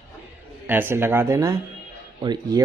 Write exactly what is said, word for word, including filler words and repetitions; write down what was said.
ऐसे लगा देना है और ये।